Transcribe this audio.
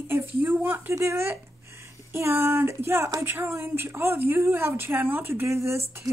If you want to do it. And yeah, I challenge all of you who have a channel to do this too.